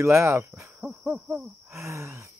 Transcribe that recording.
Laugh.